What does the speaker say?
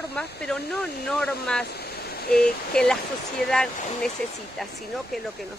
Pero no normas que la sociedad necesita, sino que lo que